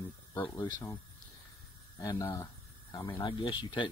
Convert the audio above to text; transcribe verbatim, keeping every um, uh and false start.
Broke loose on. And uh, I mean, I guess you technically